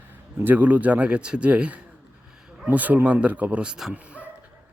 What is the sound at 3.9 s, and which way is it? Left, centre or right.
Dog, right.